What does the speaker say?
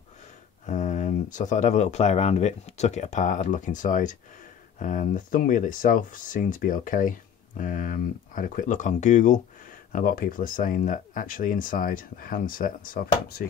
So I thought I'd have a little play around with it, took it apart, had a look inside. The thumbwheel itself seemed to be okay. I had a quick look on Google. A lot of people are saying that actually inside the handset, so you